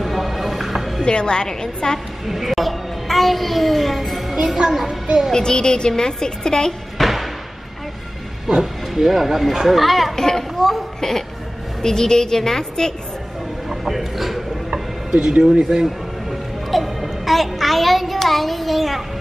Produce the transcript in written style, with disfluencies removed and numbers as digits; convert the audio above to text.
Is there a ladder inside? Did you do gymnastics today? Yeah, I got my shirt. Did you do gymnastics? Did you do anything? I don't do anything.